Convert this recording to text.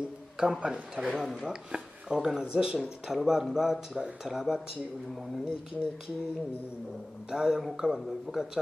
Company itarobanura, organization itarobanura, itaraba ati uyu muntu ni iki n'iki, ni indaya nk'uko abantu babivuga.